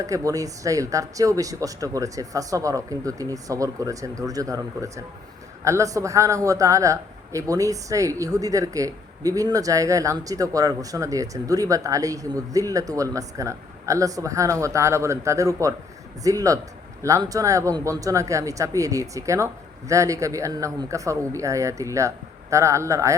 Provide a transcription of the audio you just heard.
বনি ইসরাইল তার চেয়েও বেশি কষ্ট করেছে। ফাসবর, কিন্তু তিনি সবর করেছেন, ধৈর্য ধারণ করেছেন। আল্লাহ সুবহানাহু ওয়া তাআলা এই বনি ইসরাইল ইহুদিদেরকে বিভিন্ন জায়গায় লাঞ্ছিত করার ঘোষণা দিয়েছেন। দুরিবাত আলাইহিমুযিল্লাতু ওয়াল মাসকানা। আল্লাহ সুবহানাহু ওয়া তাআলা বলেন, তাদের উপর জিল্লত, লাঞ্ছনা এবং বঞ্চনাকে আমি চাপিয়ে দিয়েছি। কেন? যালিকা বিআন্নাহুম কাফারু বিআয়াতিল্লাহ, তারা আল্লাহর আয়াত।